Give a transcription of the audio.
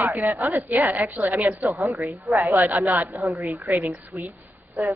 Making it. Honest, yeah, actually, I mean, I'm still hungry, Right. But I'm not hungry craving sweets.